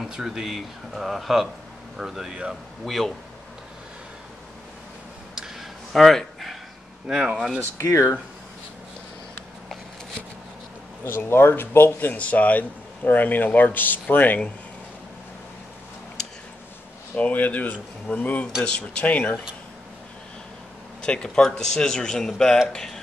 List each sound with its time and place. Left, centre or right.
0.0 s speech: centre
2.8 s speech: centre
5.3 s a sound: centre
5.9 s a sound: centre
7.3 s speech: centre
7.8 s speech: left
11.1 s a man's voice: left
17.2 s speech: left
21.0 s speech: centre